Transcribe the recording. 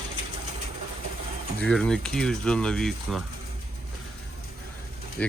Двірники ось до на вікна.